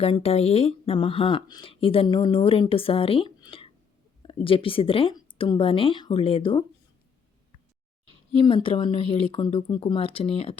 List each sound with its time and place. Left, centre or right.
0.0 s speech: left
8.3 s speech: left